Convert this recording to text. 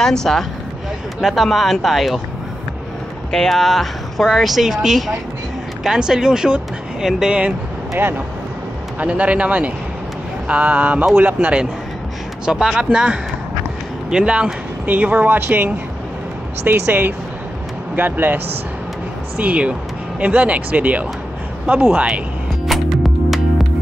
Tsansa natamaan tayo. Kaya for our safety, cancel yung shoot and then ayan oh. Ano na rin naman eh. Maulap na rin. So pack up na. Yun lang. Thank you for watching. Stay safe. God bless. See you in the next video. Mabuhay!